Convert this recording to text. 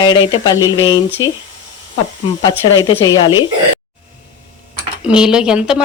అయితే పల్లీలు వేయించి పచ్చడి అయితే చేయాలి. మీలో ఎంత